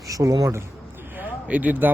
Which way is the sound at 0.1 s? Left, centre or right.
Right.